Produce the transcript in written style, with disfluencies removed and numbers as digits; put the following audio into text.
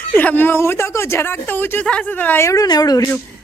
હું તો કહું જરાક તો ઊંચું થશે, તો આ એવડું ને એવડું રહ્યું.